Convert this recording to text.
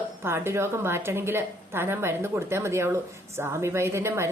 പാണ്ഡുരോഗം മാറ്റണമെങ്കിൽ താനാ മരുന്ന് കൊടുത്താൽ മതിയാവുള്ളൂ. സ്വാമി വൈദ്യന്റെ മരുന്ന്.